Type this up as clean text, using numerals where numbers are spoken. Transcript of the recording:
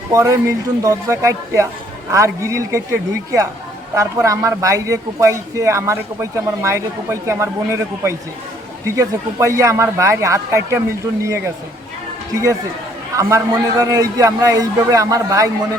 পরে মিল্টন দরজা কাটটা আর গ্রিল কেটে ঢুইকা তারপর আমার বাইরে কোপাইছে, আমারে কোপাইছে, আমার মায়েরে কোপাইছে, আমার বোনেরে কোপাইছে, ঠিক আছে। কোপাইয়া আমার ভাইয়ের হাত কাটটা মিল্টন নিয়ে গেছে, ঠিক আছে। আমার মনে করেন এই যে আমরা এইভাবে আমার ভাই মনে।